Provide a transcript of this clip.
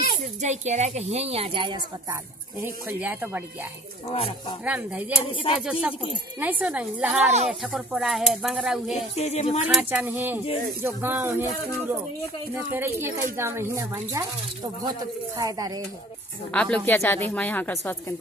जय कह रहा है कि यहीं आ जाए अस्पताल, यहीं खुल जाए तो बढ़िया है। राम धैर्य जो सब नहीं सुना, लहार है, ठकुरपुरा है, बंगराऊ है, जो खाचन है, जो गांव है पूरो, मैं कह रही एक ही गांव में ही ना बन जाए तो बहुत फायदा रहे है। आप लोग क्या चाहते हैं हमारे यहाँ का स्वास्थ्य केंद्र?